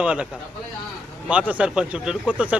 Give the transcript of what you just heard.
వాళ్ళక పాత సర్పంచ్ ఉంటాడు, కొత్త.